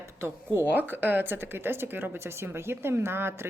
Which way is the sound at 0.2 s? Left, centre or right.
Right.